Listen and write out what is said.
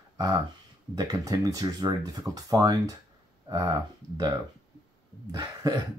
The containment series is very difficult to find. The